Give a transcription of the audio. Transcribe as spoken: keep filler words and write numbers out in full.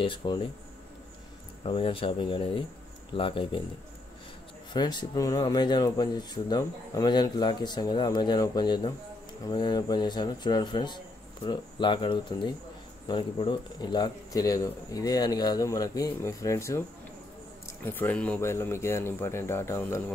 చేసుకోండి. Amazon shopping అనేది lock అయిపోయింది. ఫ్రెండ్స్, ఇప్పుడు మనం అమెజాన్ ఓపెన్ చేసి చూద్దాం. అమెజాన్కి లాక్ చేసాం కదా, అమెజాన్ ఓపెన్ చేద్దాం. అమెజాన్ ఓపెన్ చేశాను చూడండి ఫ్రెండ్స్, ఇప్పుడు లాక్ అడుగుతుంది మనకి. ఇప్పుడు ఈ లాక్ తెలియదు, ఇదే అని కాదు, మనకి మీ ఫ్రెండ్స్ మీ ఫ్రెండ్ మొబైల్లో మీకు ఏదైనా ఇంపార్టెంట్ డాటా ఉందనుకో.